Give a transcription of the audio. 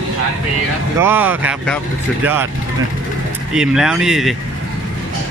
ทานฟรีครับ ก็ครับครับสุดยอด อิ่มแล้วนี่ดิ